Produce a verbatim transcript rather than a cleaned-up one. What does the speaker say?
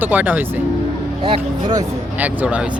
তো কয়টা হয়েছে? এক জোড়া হয়েছে। এক জোড়া হয়েছে।